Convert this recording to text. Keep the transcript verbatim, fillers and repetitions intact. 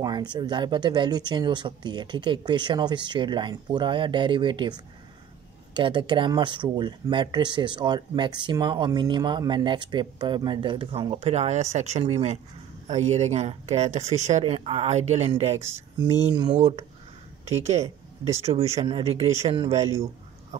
Points, ज़ाहिर बात है वैल्यू चेंज हो सकती है, ठीक है। Equation of straight line पूरा आया, डेरिवेटिव कहते हैं, Cramer's rule, matrices और मैक्सिमा और मिनिमा मैं नेक्स्ट पेपर में दिखाऊंगा। फिर आया सेक्शन बी में, ये देखें, कहते हैं Fisher ideal index, mean, mode, ठीक है, distribution, regression value.